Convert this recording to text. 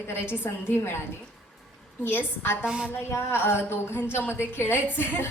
करायची संधी मिळाली. येस, आता मला या दोघांच्या मध्ये खेळायचं आहे.